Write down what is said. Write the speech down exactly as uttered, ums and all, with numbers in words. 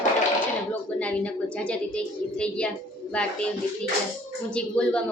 ફટાફટ છે ને બ્લોગ બનાવી નાખો. જાજાથી થઈ ગયા, બાર તેર દી થઈ ગયા. હું જીક બોલવામાં.